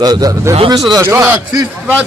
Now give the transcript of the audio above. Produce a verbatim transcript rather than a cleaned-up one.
Da, da, du bist doch der Steuer.